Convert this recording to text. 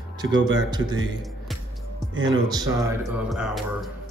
To go back to the anode side of our